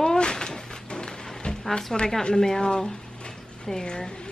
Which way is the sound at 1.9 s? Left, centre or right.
Centre.